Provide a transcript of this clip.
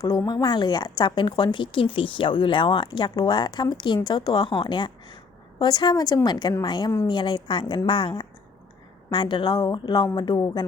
รู้มากๆเลยอะจากเป็นคนที่กินสีเขียวอยู่แล้วอะอยากรู้ว่าถ้ามากินเจ้าตัวห่อเนี้ย รสชาติมันจะเหมือนกันไหมมันมีอะไรต่างกันบ้างอะ มาเดี๋ยวเราลองมาดูกัน